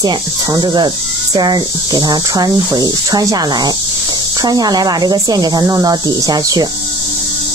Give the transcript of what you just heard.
线从这个尖儿给它穿下来，把这个线给它弄到底下去。